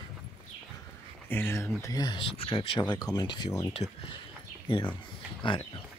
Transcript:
And yeah, subscribe, share, like, comment if you want to. You know, I don't know.